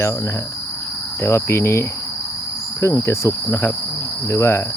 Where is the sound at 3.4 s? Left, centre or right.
Left.